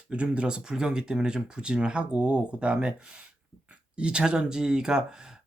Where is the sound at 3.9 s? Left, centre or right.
Centre.